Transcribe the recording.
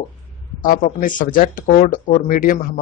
आप अपने subject code और मीडियम।